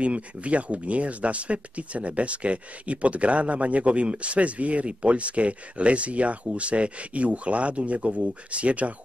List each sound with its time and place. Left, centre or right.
0.0 s speech: right